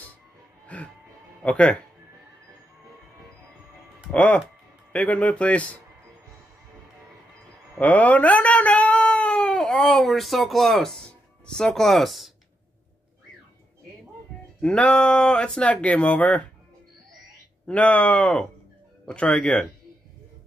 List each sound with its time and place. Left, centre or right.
0.7 s speech: centre
4.1 s speech: centre
7.7 s a sound: centre
10.0 s speech: centre
14.6 s speech: centre
17.6 s speech: centre